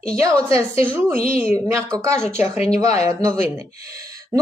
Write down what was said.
І я оце сижу і, м'яко кажучи, охреніваю від новини.